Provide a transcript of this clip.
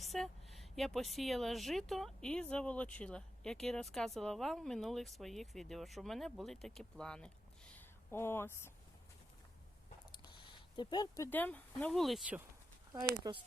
Все. Я посіяла жито і заволочила, як і розказувала вам в минулих своїх відео, що в мене були такі плани. Ось. Тепер підемо на вулицю. Хай.